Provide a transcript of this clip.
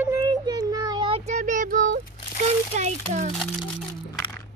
नहीं देना यार बेबो कन।